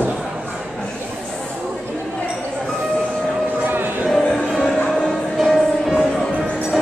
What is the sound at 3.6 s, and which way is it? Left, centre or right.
Music, right.